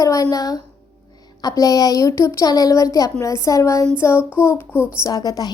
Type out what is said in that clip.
सर्वांना आपल्या या यूट्यूब चॅनलवरती आपलं सर्वांचं खूप खूप स्वागत आहे.